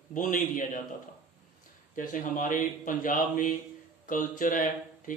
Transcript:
वो नहीं दिया जाता था। जैसे हमारे पंजाब में कल्चर है, ठीक।